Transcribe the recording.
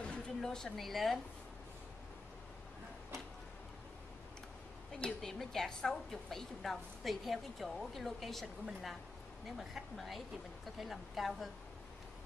Children lotion này lên. Có nhiều tiệm nó charge 60, 70 đồng, tùy theo cái chỗ, cái location của mình làm. Nếu mà khách mà ấy thì mình có thể làm cao hơn.